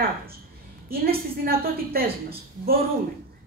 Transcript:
Κράτος. Είναι στις δυνατότητές μας. Μπορούμε.